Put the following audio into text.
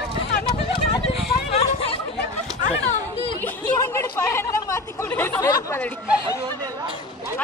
200 500 மாத்தி.